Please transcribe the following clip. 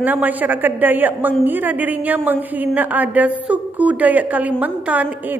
Masyarakat Dayak mengira dirinya menghina adat suku Dayak Kalimantan.